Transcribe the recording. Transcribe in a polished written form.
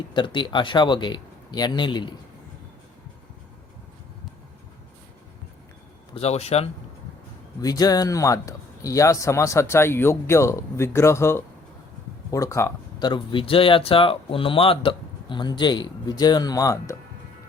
तर ती आशा बगे यांनी लिहिली. पुढचा क्वेश्चन, विजयोन्माद या समासाचा योग्य विग्रह ओळखा. तर विजयाचा उन्माद म्हणजे विजयोन्माद.